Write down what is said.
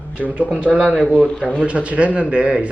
지금 조금 잘라내고 약물 처치를 했는데.